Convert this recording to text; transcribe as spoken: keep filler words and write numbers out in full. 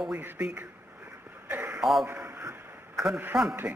We speak of confronting.